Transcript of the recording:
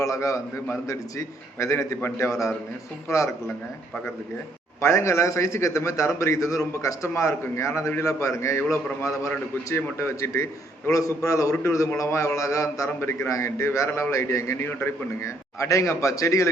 அழகாக வந்து மருந்தடிச்சு விதை நேர்த்தி பண்ணிட்டே வராருன்னு. சூப்பராக இருக்குல்லங்க பார்க்கறதுக்கு. பழங்களை சைஸுக்கு ஏற்ற மாதிரி தரம் பிரிக்கிறது வந்து ரொம்ப கஷ்டமாக இருக்குங்க. ஆனால் அந்த வீடியோவில் பாருங்கள், எவ்வளோ பிரமாதமாக ரெண்டு குச்சியை மட்டும் வச்சுட்டு எவ்வளோ சூப்பராக அதை உருட்டுறது மூலமாக எவ்வளோ அழகாக தரம் பிரிக்கிறாங்கன்ட்டு. வேற லெவல் ஐடியாங்க. நீங்களும் ட்ரை பண்ணுங்க. அடேங்கப்பா, செடிகளை.